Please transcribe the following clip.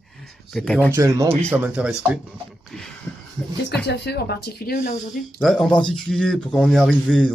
Peut-être. Éventuellement, oui, ça m'intéresserait. Qu'est-ce que tu as fait en particulier là aujourd'hui? Là, en particulier, pour quand on est arrivé,